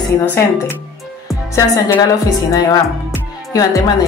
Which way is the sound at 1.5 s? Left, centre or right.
Centre.